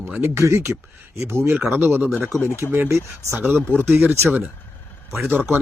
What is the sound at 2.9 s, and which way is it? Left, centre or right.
Speech, right.